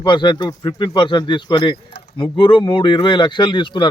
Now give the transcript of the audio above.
15% తీసుకొని ముగ్గురు 3 20 లక్షలు తీసుకున్నారు.